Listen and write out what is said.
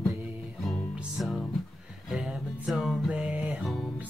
Home to summer. Heaven's only home to